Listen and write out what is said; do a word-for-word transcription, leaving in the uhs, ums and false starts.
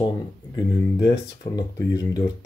Son gününde sıfır nokta yirmi dört.